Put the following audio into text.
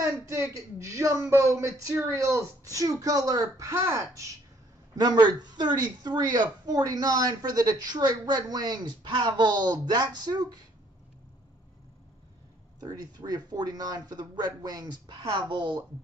Authentic Jumbo Materials 2-color patch. Number 33 of 49 for the Detroit Red Wings, Pavel Datsyuk. 33 of 49 for the Red Wings, Pavel